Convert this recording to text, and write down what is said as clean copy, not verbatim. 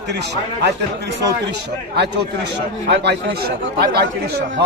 30, আয় 33, 34, আয় 34, আয় 35, আয় 3500।